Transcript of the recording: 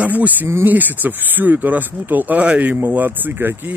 За 8 месяцев все это распутал. Ай, молодцы какие.